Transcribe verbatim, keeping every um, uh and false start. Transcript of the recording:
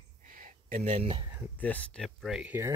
And then this dip right here.